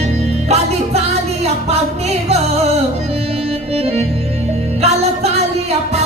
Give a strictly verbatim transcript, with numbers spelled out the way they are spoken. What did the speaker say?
काली चाली या पाहुणे ग, काल चाली या.